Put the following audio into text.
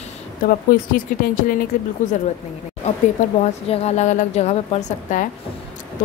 तब आपको इस चीज़ की टेंशन लेने के लिए बिल्कुल ज़रूरत नहीं है। और पेपर बहुत सी जगह अलग अलग जगह पे पड़ सकता है। तो।